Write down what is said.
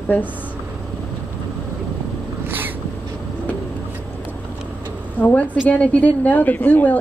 Well, once again, if you didn't know, the blue whale